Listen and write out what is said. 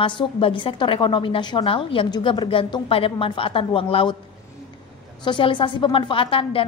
Masuk bagi sektor ekonomi nasional yang juga bergantung pada pemanfaatan ruang laut. Sosialisasi pemanfaatan dan